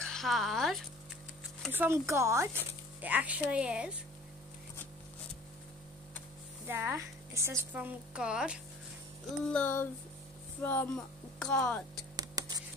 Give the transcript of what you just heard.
Card. It's from God. It actually is. There. It says from God. Love from God.